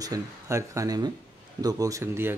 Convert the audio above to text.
हर खाने में 2 पोर्शन दिया।